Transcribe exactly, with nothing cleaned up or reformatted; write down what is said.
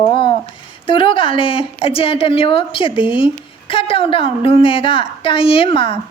သူတို့ကလည်းအကြံတစ်မျိုးဖြစ်သည်ခပ်တောင့်တောင့်လူငယ်ကတိုင်ရင်းမှာ။